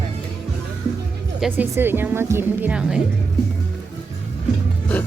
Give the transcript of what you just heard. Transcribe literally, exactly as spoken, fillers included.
จะสิซื้อหยังมากินพี่น้องเอ้ย.